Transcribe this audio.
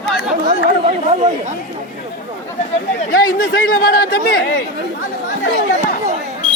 ஏய், இந்த சைடுல வாடா தம்பி.